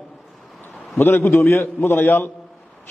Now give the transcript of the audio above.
Mudane guddoomiye, mudanayaal.